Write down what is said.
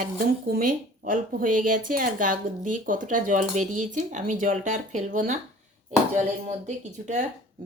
একদম কমে অল্প হয়ে গেছে আর গা দিয়ে কতটা জল বেরিয়েছে। আমি জলটা আর ফেলবো না, এই জলের মধ্যে কিছুটা।